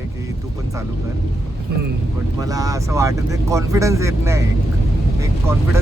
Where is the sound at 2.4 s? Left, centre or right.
Centre.